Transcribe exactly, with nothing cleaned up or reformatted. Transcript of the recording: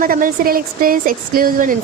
Tamil serial express exclusive.